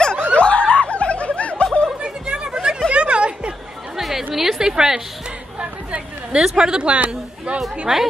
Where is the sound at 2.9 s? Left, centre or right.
Right.